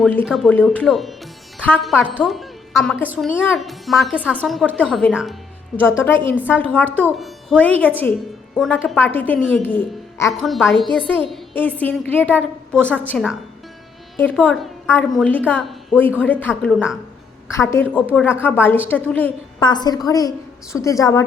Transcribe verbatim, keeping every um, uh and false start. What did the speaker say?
মল্লিকা বলে উঠল, থাক পার্থ, আমাকে শুনিয়ে আর মাকে শাসন করতে হবে না। যতটা ইনসাল্ট হওয়ার তো হয়েই গেছে ওনাকে পার্টিতে নিয়ে গিয়ে, এখন বাড়িতে এসে এই সিন ক্রিয়েট আর পোষাচ্ছে না। এরপর আর মল্লিকা ওই ঘরে থাকলো না। খাটের ওপর রাখা বালিশটা তুলে পাশের ঘরে শুতে যাওয়ার।